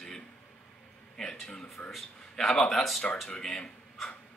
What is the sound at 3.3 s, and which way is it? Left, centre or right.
Speech, centre.